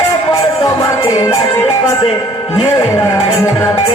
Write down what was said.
পর তোমাকে নাচতে পাবে। ये।